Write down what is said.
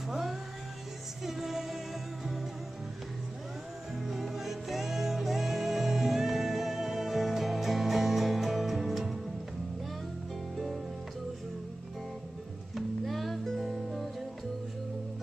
Foi stellaire, l'amour éternel. L'amour dure toujours, l'amour dure toujours.